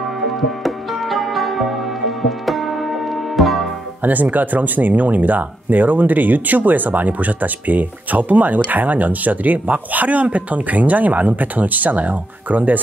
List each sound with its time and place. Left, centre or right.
0.4 s music: centre
4.0 s speech: right